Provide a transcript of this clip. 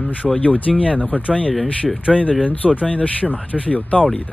们说有经验的或专业人士，专业的人做专业的事嘛，这是有道理的。